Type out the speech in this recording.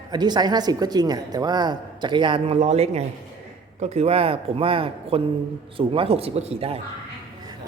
อันนี้ไซส์50ก็จริงอ่ะแต่ว่าจักรยานมันล้อเล็กไง ก็คือว่าผมว่าคนสูง160ก็ขี่ได้